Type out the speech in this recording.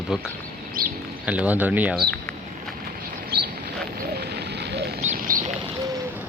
લગભગ, એટલે વાંધો નહીં આવે.